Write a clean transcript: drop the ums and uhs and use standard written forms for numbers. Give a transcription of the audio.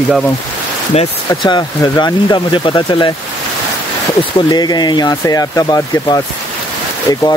भीगा हुआ हूँ मैं। अच्छा, रानी का मुझे पता चला है उसको ले गए हैं यहाँ से एबटाबाद के पास एक और।